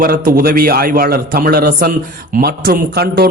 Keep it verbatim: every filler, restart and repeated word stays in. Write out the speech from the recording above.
போக்குவரத்து உதவி ஆய்வாளர் தமிழரசன் மற்றும் கண்டோன்.